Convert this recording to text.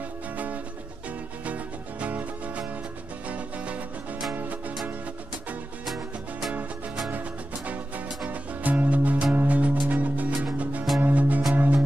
(no speech)